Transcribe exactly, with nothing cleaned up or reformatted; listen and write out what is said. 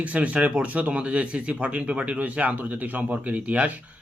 সেমিস্টারে পড়ছো, তোমাদের যে সিসি ফোরটিন পেপারটি রয়েছে, আন্তর্জাতিক সম্পর্কের ইতিহাস।